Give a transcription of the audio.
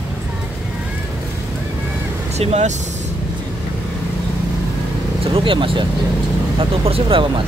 Si Mas. Jeruk ya Mas ya? Satu porsi berapa Mas?